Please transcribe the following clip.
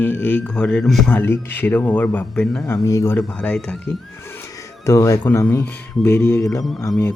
এই ঘরের মালিক সেরকম আবার ভাববেন না, আমি এই ঘরে ভাড়ায় থাকি। তো এখন আমি বেরিয়ে গেলাম। আমি।